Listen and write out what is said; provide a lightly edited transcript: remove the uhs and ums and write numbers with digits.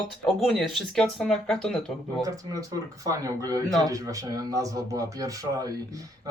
Ogólnie wszystkiego, co tam na Cartoon Network było. No, Cartoon Network fajnie w ogóle, kiedyś właśnie nazwa była pierwsza i